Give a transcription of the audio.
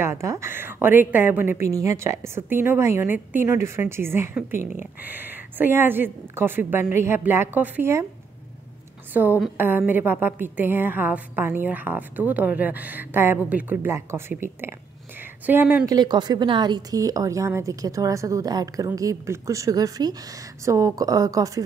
आधा, और एक ताया ने पीनी है चाय। सो तीनों भाइयों ने तीनों डिफरेंट चीज़ें पीनी है। सो यहाँ जी कॉफ़ी बन रही है, ब्लैक कॉफ़ी है। सो मेरे पापा पीते हैं हाफ़ पानी और हाफ़ दूध, और ताया वो बिल्कुल ब्लैक कॉफ़ी पीते हैं। सो यहाँ मैं उनके लिए कॉफ़ी बना रही थी और यहाँ मैं देखिए थोड़ा सा दूध ऐड करूँगी, बिल्कुल sugar free. सो कॉफ़ी।